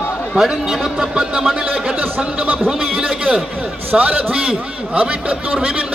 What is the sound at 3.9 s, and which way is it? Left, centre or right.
Speech, right.